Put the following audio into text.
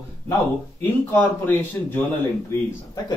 ನಾವು incorporation journal entries ಅಂತ ಕರಿತೀವಿ.